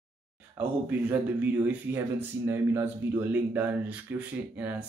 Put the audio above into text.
I hope you enjoyed the video. If you haven't seen Naomi Knott's video, link down in the description, and I'll